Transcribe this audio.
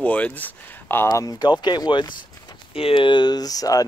Woods. Gulfgate Woods is